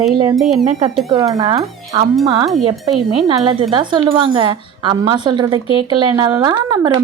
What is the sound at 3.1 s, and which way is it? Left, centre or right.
A woman's voice, centre.